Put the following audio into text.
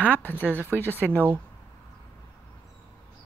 Happens is if we just say no.